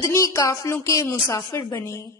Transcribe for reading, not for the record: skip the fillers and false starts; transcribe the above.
मदनी काफिलों के मुसाफिर बने।